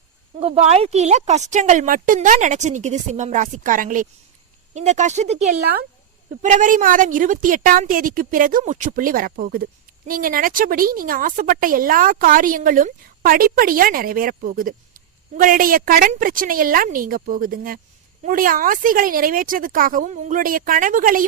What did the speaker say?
உங்க வாழ்க்கையில கஷ்டங்கள் மட்டும்தான் நினைச்சு நிக்குது சிம்மம் ராசிக்காரங்களே. இந்த கஷ்டத்துக்கு எல்லாம் பிப்ரவரி மாதம் 28ஆம் தேதிக்கு பிறகு முற்றுப்புள்ளி வரப்போகுது. நீங்க நினைச்சபடி நீங்க ஆசைப்பட்ட எல்லா காரியங்களும் படிப்படியா நிறைவேற போகுது. உங்களுடைய கடன் பிரச்சனை எல்லாம் நீங்க போகுதுங்க. உங்களுடைய ஆசைகளை நிறைவேற்றதுக்காகவும் உங்களுடைய கனவுகளையும்.